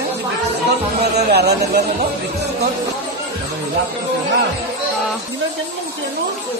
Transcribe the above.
Si Brixton, mga ngaran ng ano, Brixton. Ginadyan mo si ano?